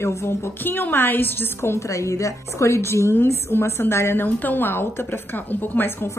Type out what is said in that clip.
Eu vou um pouquinho mais descontraída. Escolhi jeans, uma sandália não tão alta pra ficar um pouco mais confortável.